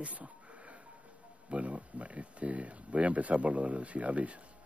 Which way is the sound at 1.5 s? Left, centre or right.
Right.